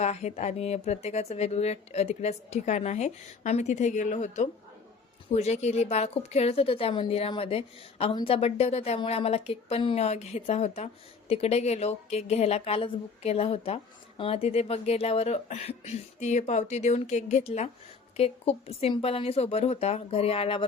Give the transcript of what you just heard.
आहेत आणि प्रत्येकाचं वेगवेगळं तिकडेच ठिकाण आहे. आम्ही तिथे गेलो होतो, पूजा केली. बाळ खूप खेळत होतं त्या मंदिरामध्ये. आहोंचा बड्डे होता, त्यामुळे आम्हाला केक पण घ्यायचा होता. तिकडे गेलो केक घ्यायला, कालच बुक केला होता. तिथे मग गेल्यावर ती पावती देऊन केक घेतला. केक खूप सिम्पल आणि सोबर होता. घरी आल्यावर.